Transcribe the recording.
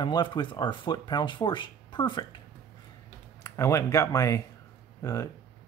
I'm left with our foot-pounds force. Perfect. I went and got my